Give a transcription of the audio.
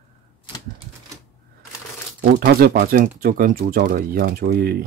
哦，它这把剑就跟铸造的一样，所以。